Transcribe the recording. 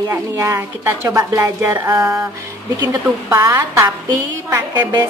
Ya nih ya, kita coba belajar bikin ketupat tapi pakai.